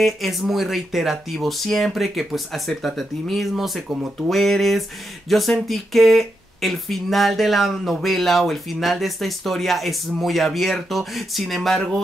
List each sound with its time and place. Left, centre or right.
0.0 s speech: centre